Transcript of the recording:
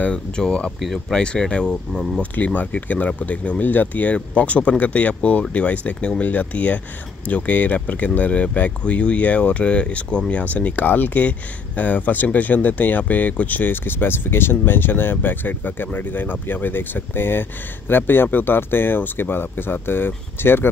जो आपकी जो प्राइस रेट है वो मोस्टली मार्केट के अंदर आपको देखने को मिल जाती है। बॉक्स ओपन करते ही आपको डिवाइस देखने को मिल जाती है जो कि रैपर के अंदर पैक हुई हुई है और इसको हम यहाँ से निकाल के फर्स्ट इंप्रेशन देते हैं। यहाँ पे कुछ इसकी स्पेसिफिकेशन मेंशन है, बैक साइड का कैमरा डिज़ाइन आप यहाँ पे देख सकते हैं। रैपर यहाँ पे उतारते हैं, उसके बाद आपके साथ शेयर करते।